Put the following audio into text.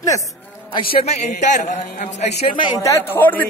I shared my entire thought with.